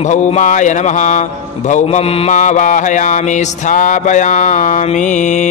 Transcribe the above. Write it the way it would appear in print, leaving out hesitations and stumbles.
भौमाय नमः। भौमम् आवाहयामि स्थापयामि।